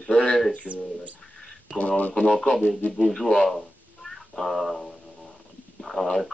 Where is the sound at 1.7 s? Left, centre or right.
Left.